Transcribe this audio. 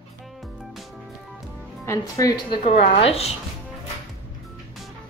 And through to the garage.